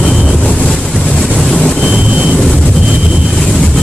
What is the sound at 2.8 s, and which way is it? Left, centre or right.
Vehicle, centre.